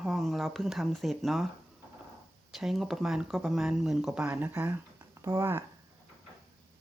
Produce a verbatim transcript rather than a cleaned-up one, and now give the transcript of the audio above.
ห้องเราเพิ่งทำเสร็จเนาะ ใช้งบประมาณก็ประมาณหมื่นกว่าบาทนะคะ เพราะว่า